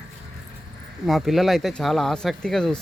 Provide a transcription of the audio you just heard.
మా పిల్లలు అయితే చాలా ఆసక్తిగా చూస్తారు.